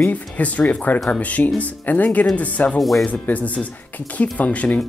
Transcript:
Brief history of credit card machines, and then get into several ways that businesses can keep functioning.